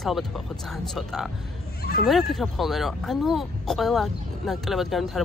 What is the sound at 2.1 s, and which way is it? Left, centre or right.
Speech, centre.